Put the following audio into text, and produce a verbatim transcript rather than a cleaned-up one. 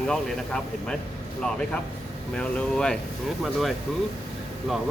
งอกเลยนะครับ เห็นไหมหล่อไหมครับ แมวรวยหือมารวยหือ หล่อ